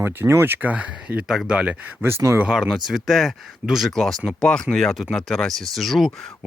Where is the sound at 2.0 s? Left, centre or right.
Right.